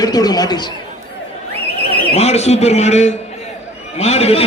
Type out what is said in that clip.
எடுத்து விடுங்க. மாட்டிச்சு மாடு, சூப்பர் மாடு. மாடு வெட்டி.